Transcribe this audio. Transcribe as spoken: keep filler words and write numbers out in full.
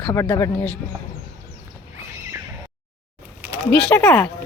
খাবার দাবার নিয়ে আসবো। বিশ টাকা।